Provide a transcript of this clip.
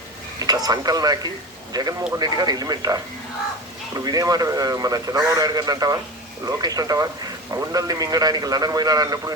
ఇట్లా సంకలనాకి జగన్మోహన్ రెడ్డి గారు ఎలిమెంటా? నువ్వు ఇదే మాట మన చంద్రబాబు నాయుడు గారిని అంటావా, లోకేష్ అంటావా? ముండల్ని మింగడానికి లండన్ పోయినాడు అన్నప్పుడు.